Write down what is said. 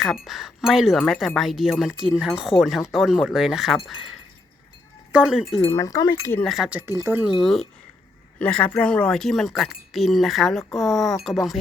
ครับ ไม่เหลือแม้แต่ใบเดียวมันกินทั้งโคนทั้งต้นหมดเลยนะครับ ต้นอื่นๆมันก็ไม่กินนะครับ จะกินต้นนี้ นะครับ ร่องรอยที่มันกัดกินนะคะ แล้วก็กระบองเพชร